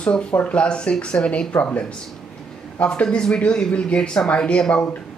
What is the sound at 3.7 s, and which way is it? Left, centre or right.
Speech, left.